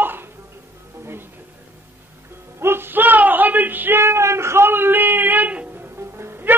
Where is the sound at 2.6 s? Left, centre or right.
Right.